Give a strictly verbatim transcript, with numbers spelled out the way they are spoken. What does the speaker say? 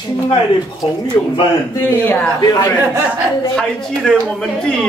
亲爱的朋友们，对呀，还还记得我们第。